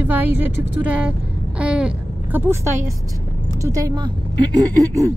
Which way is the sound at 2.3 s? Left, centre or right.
Centre.